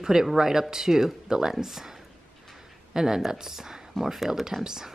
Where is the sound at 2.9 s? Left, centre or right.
Centre.